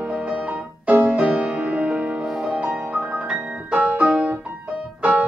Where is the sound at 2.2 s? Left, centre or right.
Centre.